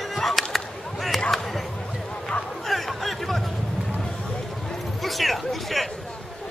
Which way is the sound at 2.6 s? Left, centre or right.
Centre.